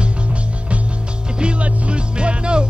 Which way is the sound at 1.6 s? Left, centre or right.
Right.